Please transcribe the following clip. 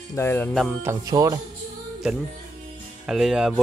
Đây là 5 tần số đây, chỉnh hay là.